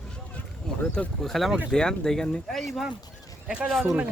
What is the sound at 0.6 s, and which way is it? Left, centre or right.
Speech, centre.